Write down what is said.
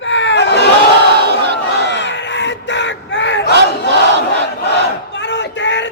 ভারতের।